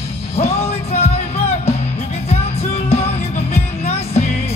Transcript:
Holy diver, you've been down too long in the midnight sea.